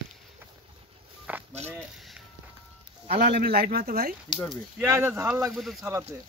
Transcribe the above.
মানে আলা এমনি লাইট মারতো ভাই। কি করবি? পেঁয়াজ আর ঝাল লাগবে তো ছালাতে।